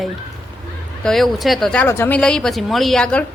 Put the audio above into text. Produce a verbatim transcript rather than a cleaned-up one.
તો એવું છે. તો ચાલો જમી લઈએ, પછી મળીએ આગળ.